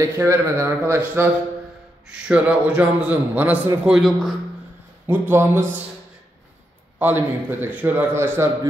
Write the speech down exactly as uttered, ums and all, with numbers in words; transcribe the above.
Leke vermeden arkadaşlar şöyle ocağımızın vanasını koyduk. Mutfağımız alüminyum petek. Şöyle arkadaşlar.